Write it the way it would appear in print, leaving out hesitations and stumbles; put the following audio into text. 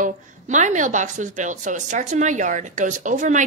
My mailbox was built so it starts in my yard, goes over my